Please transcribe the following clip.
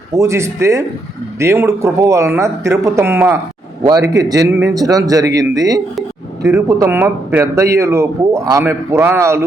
పూజిస్తే దేవుడి కృప వలన తిరుపతమ్మ వారికి జన్మించడం జరిగింది. తిరుపతమ్మ పెద్దయ్యేలోపు ఆమె పురాణాలు.